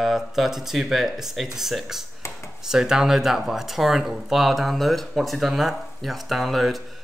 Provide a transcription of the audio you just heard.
32-bit is 86. So download that via torrent or file download. Once you've done that, you have to download